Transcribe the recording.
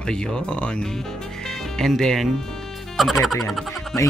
Ayun. And then, kompleto yan. May